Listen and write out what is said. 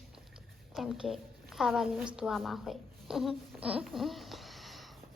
કેમ કે ખાવાની વસ્તુ આમાં હોય.